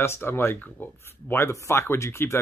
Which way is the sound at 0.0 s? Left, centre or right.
Left.